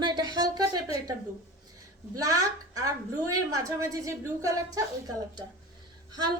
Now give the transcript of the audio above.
এটা হালকা টাইপের একটা ব্লু, ব্ল্যাক আর ব্লু এর মাঝামাঝি যে ব্লু কালারটা, ওই কালারটা হালকা।